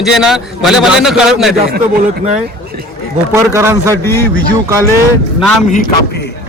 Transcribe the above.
म्हणजे ना भले भले कळत नाही ते. जास्त बोलत नाही. भोपरकरांसाठी विजू काले नाम ही काफी है.